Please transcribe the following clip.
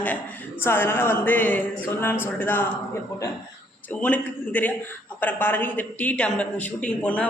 So அதனால் வந்து சொல்லலான்னு சொல்லிட்டு தான் போட்டேன். உங்களுக்கு தெரியும். அப்புறம் பாருங்கள், இது டீ டம்ளர். நான் ஷூட்டிங் போனால்.